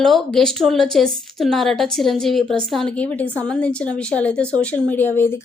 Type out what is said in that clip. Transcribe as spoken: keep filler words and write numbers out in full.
Guest రోల్లో చేస్తున్నారట చిరంజీవి. ప్రస్తుతానికి వీటికి సంబంధించిన విషయాలైతే సోషల్ మీడియా వేదిక.